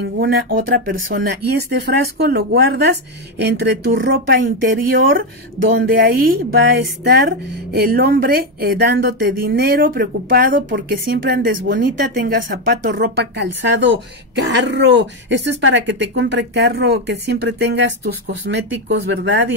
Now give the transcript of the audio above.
Ninguna otra persona. Y este frasco lo guardas entre tu ropa interior, donde ahí va a estar el hombre dándote dinero, preocupado porque siempre andes bonita, tengas zapato, ropa, calzado, carro. Esto es para que te compre carro, que siempre tengas tus cosméticos, ¿verdad?